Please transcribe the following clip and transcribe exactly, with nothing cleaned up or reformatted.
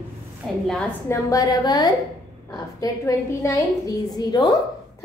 And last number our after twenty-nine, three zero.